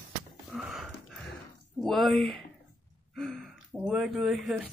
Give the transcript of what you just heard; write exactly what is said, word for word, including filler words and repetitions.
Why? Why do I have